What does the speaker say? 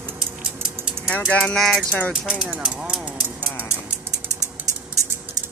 Haven't got an accident with a train in a long time.